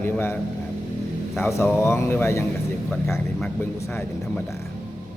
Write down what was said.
หรือว่า สาวสองหรือว่าหยังก็สิค่อนข้างที่มักเบิ่งผู้ชายเป็นธรรมดา